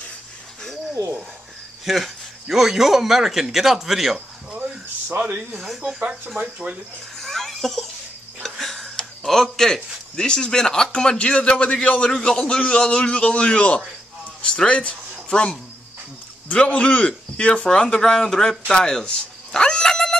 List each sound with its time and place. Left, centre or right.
1.9 s a man's voice: centre
4.6 s a sound: right
5.5 s a man's voice: centre
5.9 s speech: right
7.2 s a sound: centre
10.1 s a man's voice: centre
18.8 s dog: centre